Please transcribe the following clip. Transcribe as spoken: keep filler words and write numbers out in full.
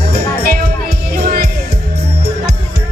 เอวดีด้วย